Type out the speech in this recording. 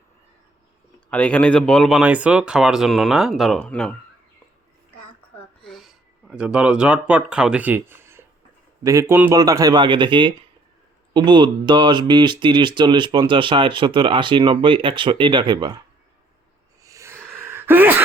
আর এখানে যে বল বানাইছো খাওয়ার জন্য না, ধরো নাও। আচ্ছা ধরো, ঝটপট খাও দেখি, দেখি কোন বলটা খাইবা আগে দেখি। উবু 10, 20, 30, 40, 50, 60, 70, 80, 90, 100, এইটা খাইবা।